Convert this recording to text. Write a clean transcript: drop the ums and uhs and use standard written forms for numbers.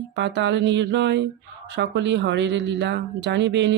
পাতাল নির্ণয়, সকলই হরের লীলা জানিবেন।